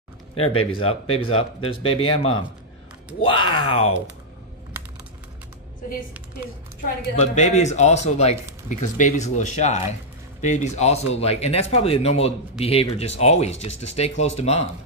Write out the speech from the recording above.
There, baby's up. Baby's up. There's baby and mom. Wow. So he's trying to get under her. But baby is also like, because baby's a little shy, baby's also like, and that's probably a normal behavior just always, just to stay close to mom.